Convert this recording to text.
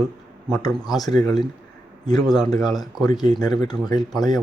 மற்றும் ஆசிரியர்களின் 20 ஆண்டு கால கோரிக்கையை நிறைவேற்றும் வகையில் பழைய.